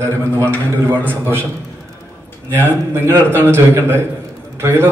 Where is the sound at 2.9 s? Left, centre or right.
Right.